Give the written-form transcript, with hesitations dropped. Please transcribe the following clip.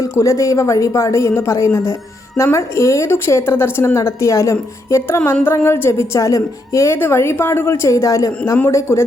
കുലദൈവ വഴിപാട് എന്ന് പറയുന്നത്. നമ്മൾ ഏതു ക്ഷേത്ര ദർശനം നടത്തിയാലും എത്ര മന്ത്രങ്ങൾ ജപിച്ചാലും ഏത് വഴിപാടുകൾ ചെയ്താലും നമ്മുടെ